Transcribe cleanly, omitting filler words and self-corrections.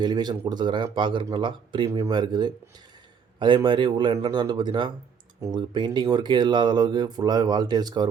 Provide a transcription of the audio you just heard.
Elevation கொடுத்துக்கிறாங்க. பார்க்குறதுக்கு நல்லா ப்ரீமியமாக இருக்குது. அதே மாதிரி உள்ள என்ட்ரன்ஸ் வந்து பார்த்திங்கன்னா உங்களுக்கு பெயிண்டிங் ஒர்க்கே இல்லாத அளவுக்கு ஃபுல்லாகவே வால் டைல்ஸ் கவர்.